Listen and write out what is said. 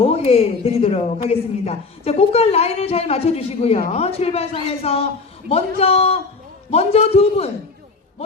해드리도록 하겠습니다. 자, 꽃갈 라인을 잘 맞춰주시고요. 출발선에서 먼저 두 분.